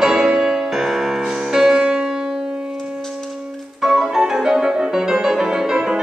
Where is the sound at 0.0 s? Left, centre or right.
Centre.